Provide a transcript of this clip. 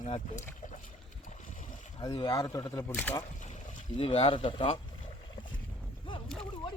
நாற்று அது வேறு தோட்டத்தில் பிடிச்சோம், இது வேறு தோட்டம்.